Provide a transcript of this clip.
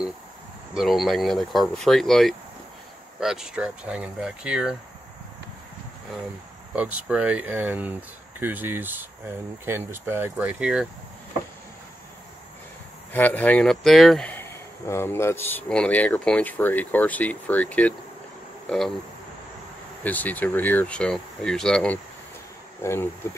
Little magnetic Harbor Freight light. Ratchet straps hanging back here. Bug spray and koozies and canvas bag right here. Hat hanging up there. That's one of the anchor points for a car seat for a kid. His seat's over here, so I use that one. And the